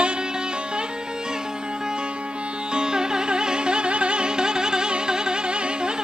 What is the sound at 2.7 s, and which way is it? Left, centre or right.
Music, centre.